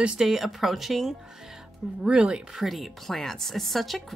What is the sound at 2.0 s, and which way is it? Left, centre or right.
Speech, right.